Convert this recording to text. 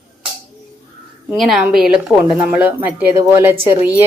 ഇങ്ങനെ ആകുമ്പോൾ എളുപ്പമുണ്ട്. നമ്മൾ മറ്റേതുപോലെ ചെറിയ